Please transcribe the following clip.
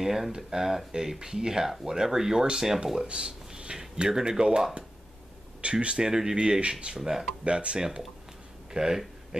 At a p hat, whatever your sample is, you're going to go up 2 standard deviations from that sample, okay?